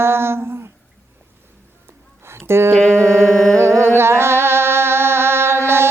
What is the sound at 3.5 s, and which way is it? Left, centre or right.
Music, right.